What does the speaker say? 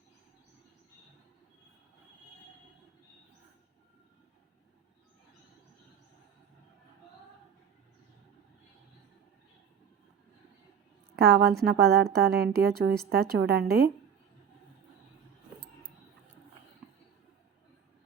కావాల్సిన పదార్థాలు ఏంటియో చూపిస్తా చూడండి.